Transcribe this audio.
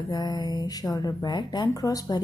Sebagai shoulder bag dan crossbody.